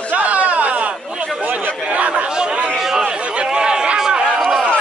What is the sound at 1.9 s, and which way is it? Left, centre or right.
Chatter, right.